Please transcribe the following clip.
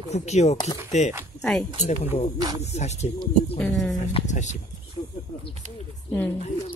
茎を切って、はい。で、今度刺していく。刺していく。うん。